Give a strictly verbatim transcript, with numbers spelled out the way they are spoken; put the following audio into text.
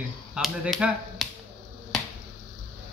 आपने देखा?